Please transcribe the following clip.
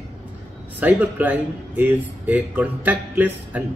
Cybercrime is a contactless and